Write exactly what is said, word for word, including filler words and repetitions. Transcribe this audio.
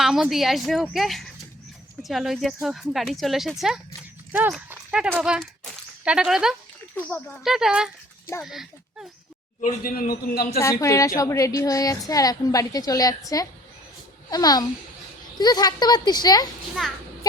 মামও দিয়ে আসবে ওকে। চলো, ওই দেখো গাড়ি চলে এসেছে। তো টাটা বাবা, টাটা করে দাও, টাটা। তোর জন্য নতুন গামছা। এখন এরা সব রেডি হয়ে গেছে আর এখন বাড়িতে চলে যাচ্ছে। এ মাম, তুই তো থাকতে পারতিস রে। না।